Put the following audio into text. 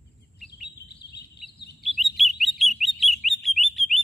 (no speech)